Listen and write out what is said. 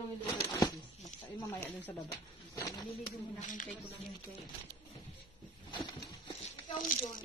Basta mamaya dun sa baba. Naliligo muna akong ko lang yung cake. Ikaw, John.